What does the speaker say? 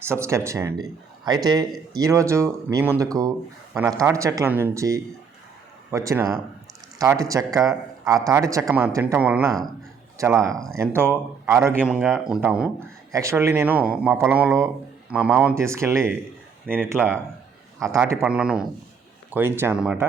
Subscribe చేయండి. అయితే ఈరోజు మీ ముందుకు మన తాటి చెట్ల నుంచి వచ్చిన తాటి చెక్క, ఆ తాటి చెక్క మనం తినటం వలన చాలా ఎంతో ఆరోగ్యంగా ఉంటాము. యాక్చువల్లీ నేను మా పొలంలో మా మామని తీసుకెళ్ళి నేను ఇట్లా ఆ తాటి పండ్లను కోయించాను అనమాట.